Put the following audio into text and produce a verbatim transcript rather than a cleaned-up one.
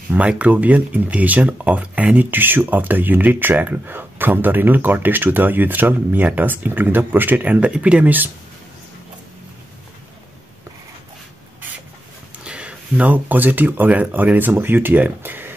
Microbial invasion of any tissue of the urinary tract from the renal cortex to the urethral meatus, including the prostate and the epididymis. Now, causative organ organism of U T I.